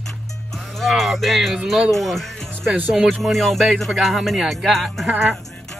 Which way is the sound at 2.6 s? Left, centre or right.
Right.